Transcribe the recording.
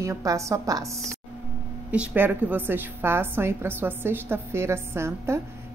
Passo a passo. Espero que vocês façam aí para sua Sexta-feira Santa.